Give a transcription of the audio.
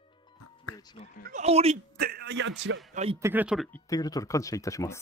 あ、降りて、いや、違う。あ、行ってくれとる。行ってくれとる。感謝いたします。